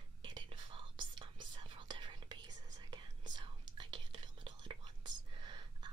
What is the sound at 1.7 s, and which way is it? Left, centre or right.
Whispering, centre.